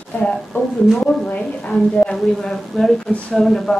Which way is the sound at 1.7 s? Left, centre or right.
Centre.